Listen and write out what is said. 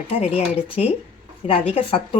Ready ஆகிடுச்சு. இது அதிக சத்து.